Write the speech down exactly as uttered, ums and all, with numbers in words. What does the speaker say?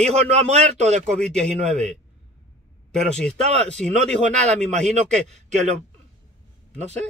Hijo no ha muerto de COVID diecinueve. Pero si estaba, si no dijo nada, me imagino que, que lo... No sé.